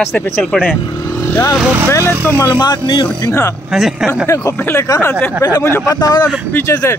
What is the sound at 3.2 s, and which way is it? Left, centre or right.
Speech, left.